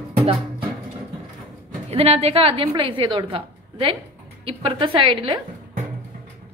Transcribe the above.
ഇതാ ഇതിനകത്തേക്ക് ആദ്യം പ്ലേസ് ചെയ്ത് കൊടുക്കാം. Then ഇപ്പുറത്തെ സൈഡിൽ.